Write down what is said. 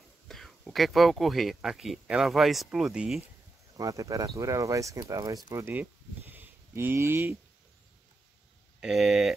O que é que vai ocorrer aqui? Ela vai explodir com a temperatura, ela vai esquentar, vai explodir e